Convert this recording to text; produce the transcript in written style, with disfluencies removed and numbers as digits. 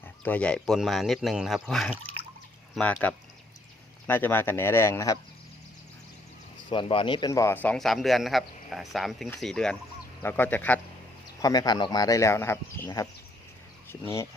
ตัวใหญ่ปนมานิดนึงนะครับ เพราะว่า มากับ น่าจะมากับแหนแดงนะครับ ส่วนบ่อนี้เป็นบ่อ2-3 เดือนนะครับ3 ถึง 4 เดือนเราก็จะคัด พ่อแม่พันธุ์ออกมาได้แล้วนะครับเห็นไหมครับ ชุดนี้